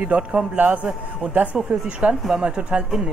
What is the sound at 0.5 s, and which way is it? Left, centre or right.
Speech, right.